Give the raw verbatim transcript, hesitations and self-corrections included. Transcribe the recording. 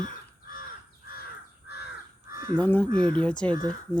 ഇതൊന്ന് വീഡിയോ ചെയ്ത്.